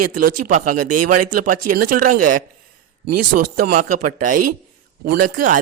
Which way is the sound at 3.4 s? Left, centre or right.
Right.